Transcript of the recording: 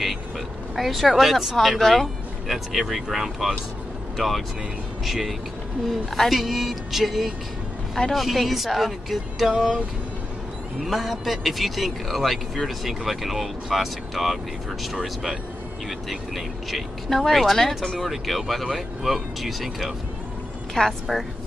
Jake, but Are you sure it wasn't Pongo? That's every grandpa's dog's name, Jake. Feed Jake. I don't think so. He's been a good dog. My bed. If you think, like, if you were to think of like an old classic dog that you've heard stories about, you would think the name Jake. No, I wouldn't. Are you gonna tell me where to go, by the way? What do you think of? Casper.